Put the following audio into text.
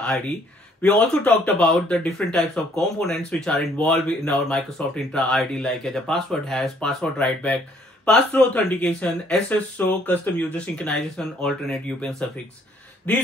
ID. We also talked about the different types of components which are involved in our Microsoft Entra ID, like as a password hash, password writeback, pass-through authentication, SSO, custom user synchronization, alternate UPN suffix. These